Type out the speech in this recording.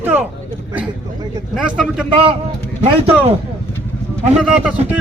నేస్తం కింద రైతు అన్నదాత సుఖీ.